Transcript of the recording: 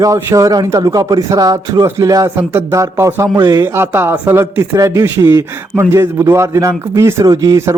बेळगाव शहर आणि तालुका परिसरात सुरू असलेल्या संततधार पावसामुळे आता सलग तिसऱ्या दिवशी म्हणजेच बुधवार दिनांक 20 रोजी सर्व.